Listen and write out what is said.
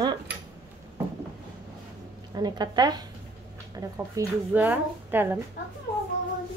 Aneka teh, ada kopi juga dalam.